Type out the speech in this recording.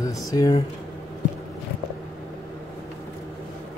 This here.